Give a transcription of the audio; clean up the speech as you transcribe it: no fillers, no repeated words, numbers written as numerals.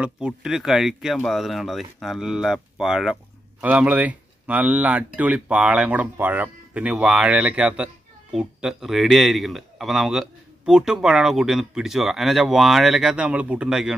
നമ്മൾ പുട്ടിന് കഴിക്കാൻ പാകത്തിന് കണ്ടത് നല്ല പഴം. അത് നമ്മളതേ നല്ല അടിപൊളി പാളയംകുടം പഴം, പിന്നെ വാഴയിലക്കകത്ത് പുട്ട് റെഡി ആയിരിക്കുന്നുണ്ട്. അപ്പോൾ നമുക്ക് പുട്ടും പഴമോ കൂട്ടി ഒന്ന് പിടിച്ചു നോക്കാം. എന്നുവെച്ചാൽ വാഴയിലക്കകത്ത് നമ്മൾ പുട്ടുണ്ടാക്കിയോണ്ട്.